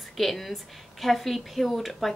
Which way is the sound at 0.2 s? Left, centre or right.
Centre.